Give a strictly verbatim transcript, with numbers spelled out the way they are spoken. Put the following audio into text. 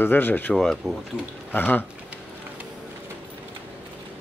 Zadržat ću ovaj put. Aha.